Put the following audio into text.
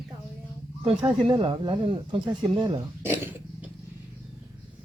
เก่าแล้ว ต้องใช้ซิมได้เหรอเวลาเล่นต้องใช้ซิมได้เหรอ?